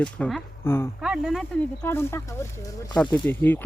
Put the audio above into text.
हा? हां. काढलं नाही तुम्ही बी, काढून टाका वरची वर. काढतो ते ही.